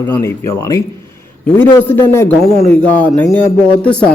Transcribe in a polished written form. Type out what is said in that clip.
ကနေပြောပါတယ်။မိမိတို့စစ်တပ်နဲ့ခေါင်းဆောင်တွေကနိုင်ငံပေါ်သစ္စာ